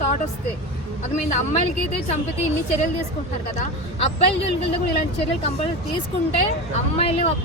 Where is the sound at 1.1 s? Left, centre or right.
Left.